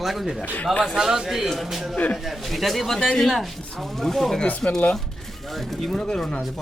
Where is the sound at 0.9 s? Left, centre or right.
Centre.